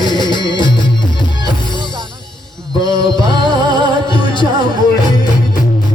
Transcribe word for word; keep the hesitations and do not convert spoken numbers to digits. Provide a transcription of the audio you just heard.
बाबा तुझ्यामुळे.